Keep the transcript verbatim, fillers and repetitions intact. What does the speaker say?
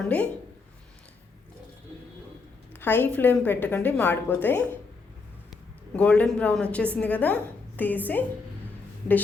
అండి. High flame పెట్టకండి, మాడిపోతాయి. గోల్డెన్ బ్రౌన్ వచ్చేసింది కదా, తీసి డిష్.